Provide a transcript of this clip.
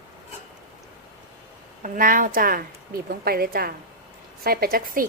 บักนาวจ้า บีบลงไปเลยจ้า ใส่ไปจักสี่